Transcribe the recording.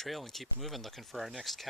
Trail and keep moving, looking for our next